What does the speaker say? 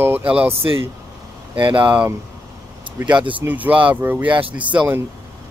LLC, and we got this new driver. We actually selling.